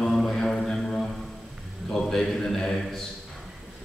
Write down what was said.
By Howard Nemerov called Bacon and Eggs.